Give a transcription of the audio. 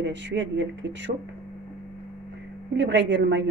شوية ديال الكيتشوب، واللي بغى يدير المايونيز.